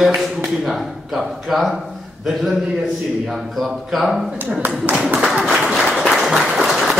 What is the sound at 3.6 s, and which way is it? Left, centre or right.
A man's voice, centre.